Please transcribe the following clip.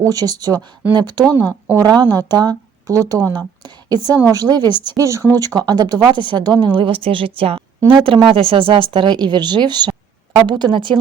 Участю Нептуну, Урану та Плутона. І це можливість більш гнучко адаптуватися до мінливостей життя, не триматися за старе і відживше, а бути націленим.